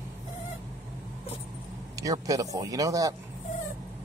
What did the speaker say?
You're pitiful, you know that?